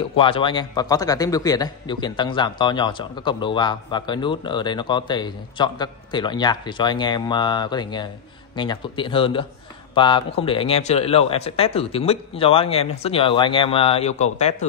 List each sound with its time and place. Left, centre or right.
0.1 s a man's voice: centre